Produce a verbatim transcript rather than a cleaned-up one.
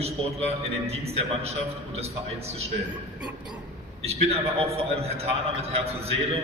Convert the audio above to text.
Sportler in den Dienst der Mannschaft und des Vereins zu stellen. Ich bin aber auch vor allem Herthaner mit Herz und Seele.